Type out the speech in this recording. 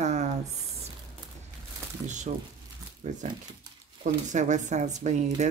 Deixa eu coisar aqui. Quando saiu essas banheiras.